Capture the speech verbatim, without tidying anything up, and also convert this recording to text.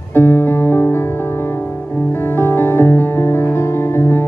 (no speech)